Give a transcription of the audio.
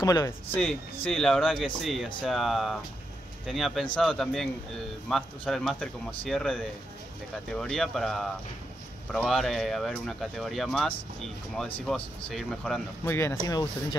¿Cómo lo ves? Sí, la verdad que sí. O sea, tenía pensado también usar el máster como cierre de categoría para probar a ver una categoría más y, como decís vos, seguir mejorando. Muy bien, así me gusta, hincha.